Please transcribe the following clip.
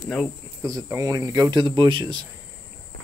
Nope, because I want him to go to the bushes.